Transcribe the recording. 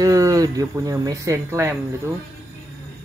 Dia punya mesin clamp dia tu.